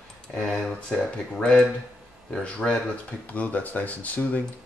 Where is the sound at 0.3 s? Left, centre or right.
Centre.